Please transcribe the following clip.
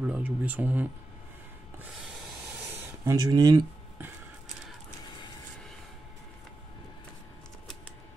Là, j'ai oublié son nom. Un Junin.